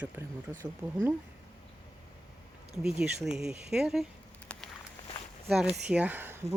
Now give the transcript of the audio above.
Приморозок богну. Відійшли гейхери. Зараз я буду.